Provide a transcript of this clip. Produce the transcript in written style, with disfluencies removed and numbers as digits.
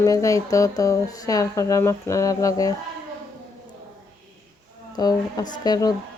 যাইতো, তো শেয়ার করলাম আপনারা লগে। তো আজকে রোদ।